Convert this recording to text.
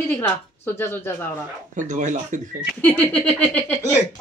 नहीं दिख रहा, सोचा सोचा सा हो रहा। दवाई ला के दिखाई। ले।